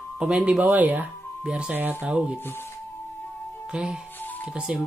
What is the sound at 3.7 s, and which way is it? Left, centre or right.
Speech, centre.